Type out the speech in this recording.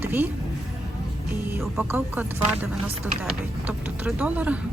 Дві і упаковка 2,99, тобто 3 долари.